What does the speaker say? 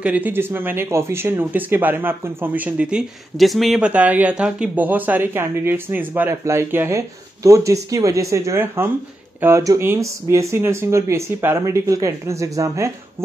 करी थी, जिसमें मैंने एक ऑफिशियल नोटिस के बारे में आपको इन्फॉर्मेशन दी थी, जिसमें ये बताया गया था कि बहुत सारे कैंडिडेट्स ने इस बार अप्लाई किया है, तो जिसकी वजह से जो है हम जो AIIMS BSc nursing और बीएससी पैरामेडिकल का एंट्रेंस एग्जाम है वो।